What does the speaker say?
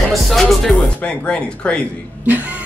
I'm a soul stripper. And spank granny's crazy.